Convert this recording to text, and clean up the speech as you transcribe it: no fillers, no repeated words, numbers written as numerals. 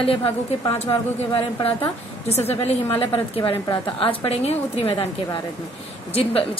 भागों के 5 भागों के बारे में पढ़ा था, जो सबसे पहले हिमालय पर्वत के बारे में पढ़ा था। आज पढ़ेंगे उत्तरी मैदान के बारे में। जिन